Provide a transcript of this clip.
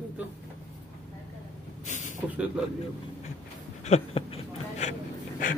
तो खूबसूरत आदमी।